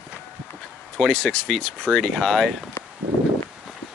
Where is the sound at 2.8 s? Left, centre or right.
Left.